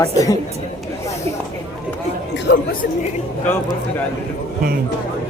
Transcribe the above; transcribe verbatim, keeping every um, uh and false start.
हम्म.